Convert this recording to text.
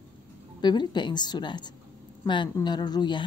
ببینید به این صورت من اینا رو روی.